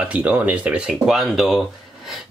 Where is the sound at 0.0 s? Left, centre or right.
Centre.